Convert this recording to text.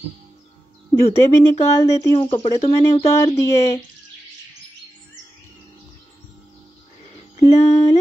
जूते भी निकाल देती हूँ, कपड़े तो मैंने उतार दिए। ला।